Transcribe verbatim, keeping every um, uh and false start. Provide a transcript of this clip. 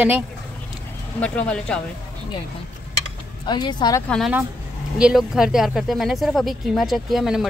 चने, मटरों वाले चावल, ये और ये सारा खाना ना ये लोग घर तैयार करते हैं। मैंने सिर्फ अभी कीमा चेक किया, मैंने।